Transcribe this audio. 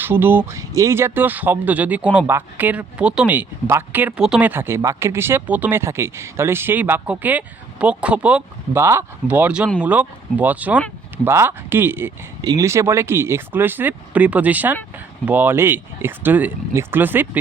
শুধু, এই জাতীয় শব্দ যদি কোনো বাক্যের প্রথমে থাকে, বাক্যের কিসে প্রথমে থাকে, তাহলে সেই বাক্যকে পক্ষপক বা বর্জনমূলক বচন বা কি ইংলিশে বলে কি এক্সক্লুসিভ প্রিপোজিশন বলে, এক্সক্লুসিভ।